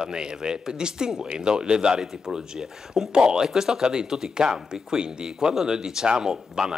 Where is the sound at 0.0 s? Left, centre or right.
Right.